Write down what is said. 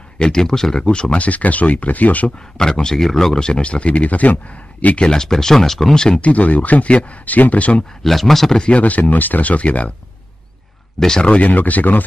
El tiempo es el recurso más escaso y precioso para conseguir logros en nuestra civilización, y que las personas con un sentido de urgencia siempre son las más apreciadas en nuestra sociedad. Desarrollen lo que se conoce